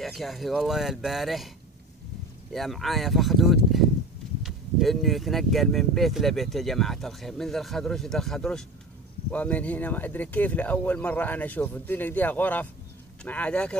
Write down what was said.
يا كافي والله يا البارح يا معايا فخدود انه يتنقل من بيت لبيت يا جماعة الخير، من ذا الخدرش ذا الخدرش، ومن هنا ما أدري كيف. لأول مرة أنا أشوف الدنيا دي غرف مع ذاك.